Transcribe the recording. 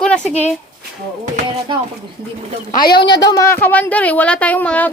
Ko na, sige. O, uwi na daw pag hindi mo daw gusto. Ayaw niya daw mga kawander eh. Wala tayong mga.